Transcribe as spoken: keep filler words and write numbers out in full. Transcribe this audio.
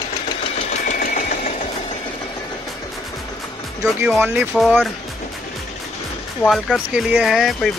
जो कि only for walkers के लिए है, कोई।